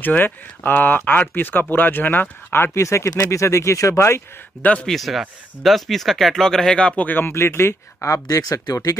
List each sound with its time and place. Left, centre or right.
0.0 s speech: left
2.8 s speech: left
4.6 s speech: left
4.8 s speech: centre; by 7.1 s left
7.1 s speech: left
7.3 s speech: left